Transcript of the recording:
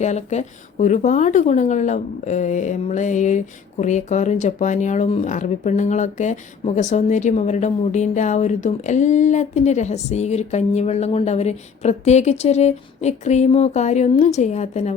ൊക്കെ ഒരുപാട് ഗുണങ്ങളുള്ള നമ്മളെ ഈ കൊറിയക്കാരും ജപ്പാനികളും അറബി പെണ്ണുങ്ങളൊക്കെ മുഖസൗന്ദര്യം അവരുടെ മുടീന്റെ ആ ഒരു ഇതും എല്ലാത്തിന്റെ രഹസ്യം ഈ ഒരു കഞ്ഞിവെള്ളം കൊണ്ട് അവർ പ്രത്യേകിച്ചൊരു ക്രീമോ കാര്യമൊന്നും ചെയ്യാത്ത.